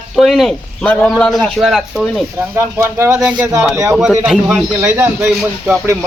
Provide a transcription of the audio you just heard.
તોય નહીં, મારા રોમલાનો વિશ્વાસ રાખતો હોય નહીં. રંગાન ફોન કરવા દે કે તારે લેવું હોય તો એના દુકાનથી લઈ જા ને ભાઈ, હું ચોપડી.